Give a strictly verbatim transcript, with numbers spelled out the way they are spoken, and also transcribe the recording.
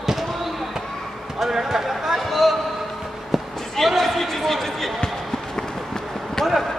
Hadi çizgi, çizgi, çizgi, çizgi.